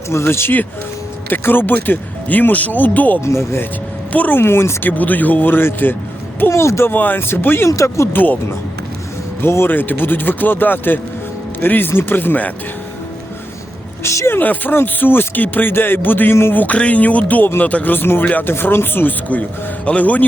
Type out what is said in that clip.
Викладачі так робити, їм ж удобно геть. По-румунськи будуть говорити, по-молдаванськи, бо їм так удобно говорити, будуть викладати різні предмети. Ще на французький прийде і буде йому в Україні удобно так розмовляти французькою. Але гоні.